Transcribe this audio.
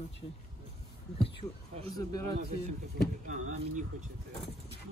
Я хочу забирать ее. А, вона мені хоче це.